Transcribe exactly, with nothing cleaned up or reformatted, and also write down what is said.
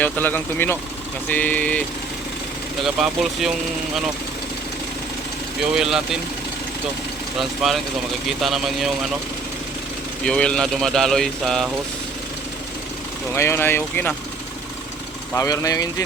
Ayaw talagang tumino kasi nagabubbles yung ano fuel natin. Ito, transparent ito, makikita naman yung ano fuel na dumadaloy sa hose. So ngayon ay okay na. Power na yung engine.